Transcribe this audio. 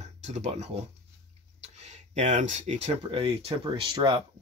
to the buttonhole, and a temporary strap.